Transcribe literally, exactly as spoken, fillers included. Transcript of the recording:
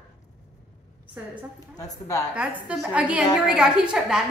So is that the back? That's the back. That's the, again, here we go. I keep showing that.